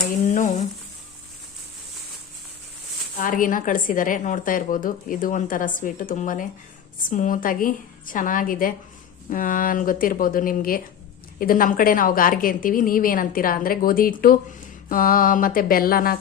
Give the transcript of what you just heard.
ಇನ್ನು ಗಾರ್ಗಿನ ಕಳಿಸಿದ್ದಾರೆ, ನೋಡ್ತಾ ಇರ್ಬೋದು. ಇದು ಒಂಥರ ಸ್ವೀಟು, ತುಂಬಾ ಸ್ಮೂತಾಗಿ ಚೆನ್ನಾಗಿದೆ. ಗೊತ್ತಿರ್ಬೋದು ನಿಮಗೆ. ಇದು ನಮ್ಮ ಕಡೆ ನಾವು ಗಾರ್ಗೆ ಅಂತೀವಿ, ನೀವೇನಂತೀರಾ ಅಂದರೆ ಗೋಧಿ ಹಿಟ್ಟು ಮತ್ತು ಬೆಲ್ಲನ.